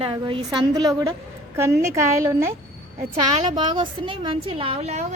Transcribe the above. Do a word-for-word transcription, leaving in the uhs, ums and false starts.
ఈ సందులో కూడా కొన్ని కాయలు ఉన్నాయి, చాలా బాగా వస్తున్నాయి, మంచి లావు లావుగా.